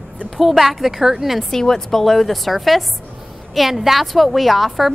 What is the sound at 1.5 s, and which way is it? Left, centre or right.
A woman's voice, centre.